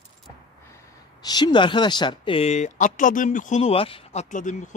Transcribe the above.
Şimdi arkadaşlar atladığım bir konu var. Atladığım bir konu.